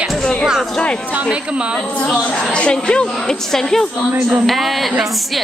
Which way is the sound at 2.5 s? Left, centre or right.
Centre.